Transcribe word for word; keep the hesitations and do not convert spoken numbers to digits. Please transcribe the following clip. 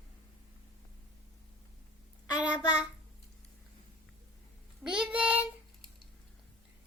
Araba. Bildin.